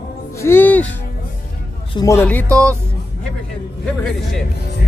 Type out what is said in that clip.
Sheesh. Sus modelitos. Shit.